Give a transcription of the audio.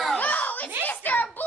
No, it's Mr.